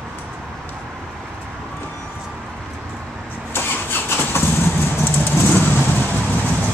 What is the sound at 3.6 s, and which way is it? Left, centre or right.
Vehicle, left.